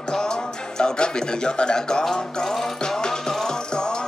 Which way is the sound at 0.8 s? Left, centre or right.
Left.